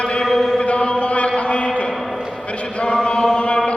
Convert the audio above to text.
ദൈവവും പിതാവുമായ അങ്ങേക്ക് പരിശുദ്ധാത്മാവുമായുള്ള.